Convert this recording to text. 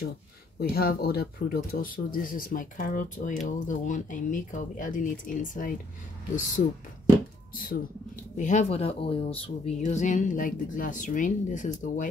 We have other products also. This is my carrot oil, the one I make. I'll be adding it inside the soap too. We have other oils we'll be using, like the glycerin. This is the white.